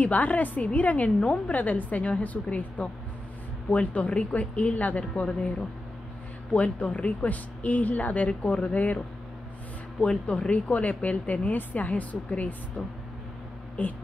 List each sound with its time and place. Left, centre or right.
0.0 s a woman's voice: left
7.2 s a woman's voice: left
9.9 s speech: left
10.5 s a woman's voice: left